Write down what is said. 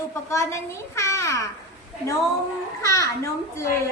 อุปกรณ์อันนี้ค่ะ นมค่ะ นมจื